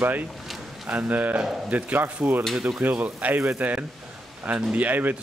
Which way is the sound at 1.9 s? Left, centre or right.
Right.